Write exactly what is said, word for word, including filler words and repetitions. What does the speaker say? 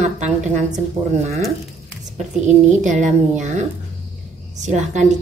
Matang dengan sempurna seperti ini dalamnya. Silahkan.